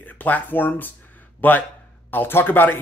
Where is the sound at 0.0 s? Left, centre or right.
Left.